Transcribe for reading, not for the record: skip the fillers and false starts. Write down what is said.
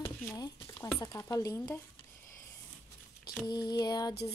Né? Com essa capa linda, que é a